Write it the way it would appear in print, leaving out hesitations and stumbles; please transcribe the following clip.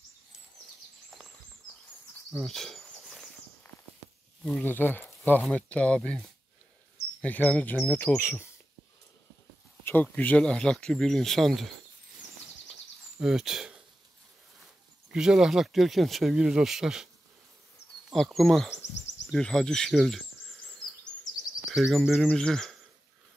Evet. Burada da rahmetli abim. Mekanı cennet olsun. Çok güzel ahlaklı bir insandı. Evet. Güzel ahlak derken sevgili dostlar, aklıma bir hadis geldi. Peygamberimize